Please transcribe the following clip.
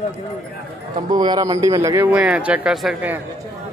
तंबू वगैरह मंडी में लगे हुए हैं, चेक कर सकते हैं।